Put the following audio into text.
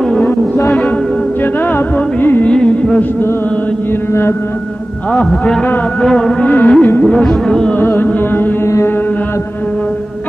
Μπουκάλι και ένα από μικρό στον γυρνάτ. Αχ, και ένα από μικρό στον γυρνάτ.